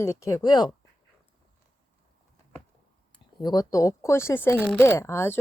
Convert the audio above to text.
리케고요. 이것도 옵코 실생인데 아주